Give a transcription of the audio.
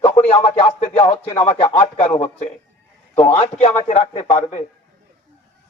তখনই আমাকে আসতে দেওয়া হচ্ছে না, আমাকে আটকানো হচ্ছে। তো আটকে আমাকে রাখতে পারবে?